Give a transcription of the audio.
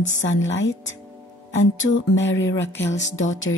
Sunlight, and to Mary Raquel's daughter.